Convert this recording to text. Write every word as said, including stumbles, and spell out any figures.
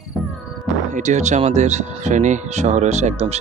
এটি হচ্ছে আমাদের ফেনী শহরের একদম।